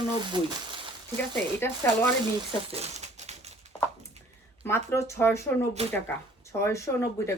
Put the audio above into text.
90, ঠিক আছে? এটা সালোয়ারে মিক্স আছে, মাত্র 690 টাকা, 690 টাকা।